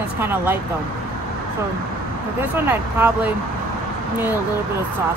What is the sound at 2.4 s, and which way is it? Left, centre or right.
Speech, centre.